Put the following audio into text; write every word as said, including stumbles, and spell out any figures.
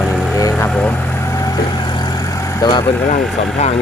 นี่เองครับผม แต่ว่าเพิ่นกำลังสอมทาง